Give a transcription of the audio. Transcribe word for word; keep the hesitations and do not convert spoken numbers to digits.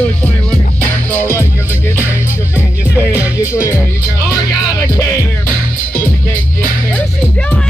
Really funny looking. That's all right, because I get things cooking. You stare, you glare, you got. Oh, God, I can't. But you can't get near me. What is she doing?